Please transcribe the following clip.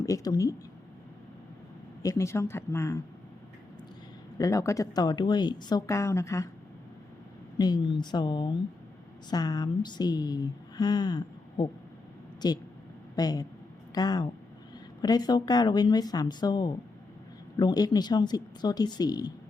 X ตรงนี้ X ในช่องถัดมา แล้วเราก็จะต่อด้วยโซ่9นะคะ 1 2 3 4 5 6 7 8 9พอได้โซ่9เราเว้นไว้3โซ่ ลง X ในช่องโซ่ที่4